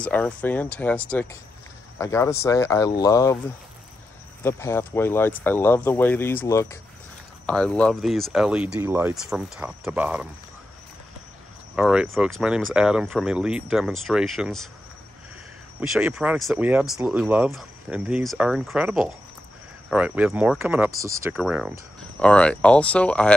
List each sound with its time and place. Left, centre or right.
0.0 s speech: centre
4.4 s speech: centre
11.7 s speech: centre
15.9 s speech: centre